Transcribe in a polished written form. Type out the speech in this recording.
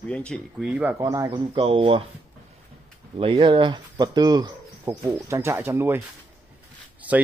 Quý anh chị, quý bà con ai có nhu cầu lấy vật tư phục vụ trang trại chăn nuôi, xây.